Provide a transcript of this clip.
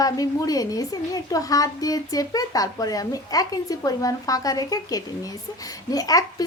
আমি মুড়িয়ে নিয়েছি, নিয়ে একটু হাত দিয়ে চেপে তারপরে আমি 1 ইঞ্চি পরিমাণ ফাঁকা রেখে কেটে নিয়েছি। নিয়ে এক পিস।